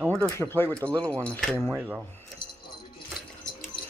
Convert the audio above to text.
I wonder if she'll play with the little one the same way, though.